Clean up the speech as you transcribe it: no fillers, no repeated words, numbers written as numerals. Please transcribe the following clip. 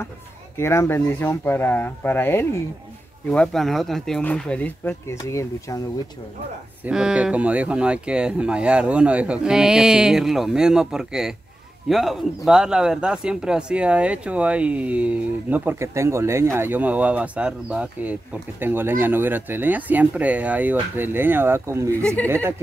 Qué gran bendición para él y igual para nosotros estamos muy felices pues que sigue luchando Wicho, ¿verdad? Sí, porque como dijo, no hay que desmayar uno, dijo, tiene que seguir lo mismo porque yo, va, la verdad, siempre así ha hecho, va, y no porque tengo leña, yo me voy a basar, va, que porque tengo leña no voy a traer leña, siempre ha ido a traer leña, va, con mi bicicleta.